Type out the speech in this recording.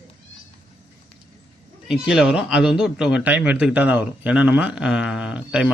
கீழே வரும். அது வந்து டைம் எடுத்துக்கிட்டால் தான் வரும். ஏன்னா நம்ம டைம்.